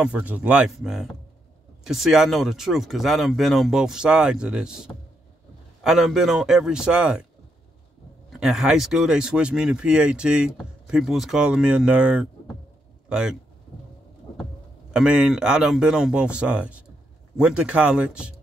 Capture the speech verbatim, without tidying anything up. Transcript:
Comforts of life, man. 'Cause see, I know the truth, 'cause I done been on both sides of this. I done been on every side. In high school, they switched me to P A T. People was calling me a nerd. Like, I mean, I done been on both sides. Went to college.